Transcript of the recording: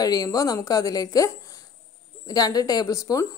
കഴിയുമ്പോൾ നമുക്കതിലേക്ക് 2 table spoon